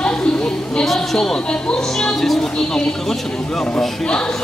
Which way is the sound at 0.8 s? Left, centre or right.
Centre.